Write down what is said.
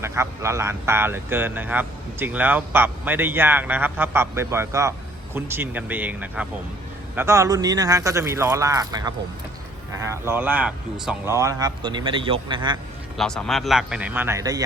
นะครับละลานตาเหลือเกินนะครับ จริงๆแล้วปรับไม่ได้ยากนะครับ ถ้าปรับบ่อยๆก็คุ้นชินกันไปเองนะครับผมแล้วก็รุ่นนี้นะฮะก็จะมีล้อลากนะครับผม นะฮะล้อลากอยู่ 2 ล้อนะครับ ตัวนี้ไม่ได้ยกนะฮะเราสามารถลากไปไหนมาไหนได้